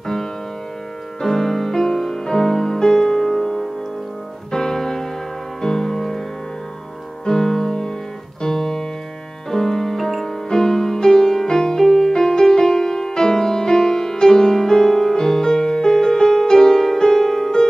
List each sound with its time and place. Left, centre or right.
1.2 s music: centre
7.2 s music: centre